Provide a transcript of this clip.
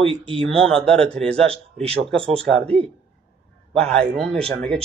Имона дар тирезаш решётка соз кардӣ? Ва ҳайрон меша, мега.